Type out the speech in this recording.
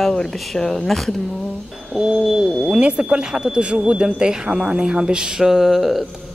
باش نخدموا. والناس الكل حطت الجهود نتاعها معناها باش.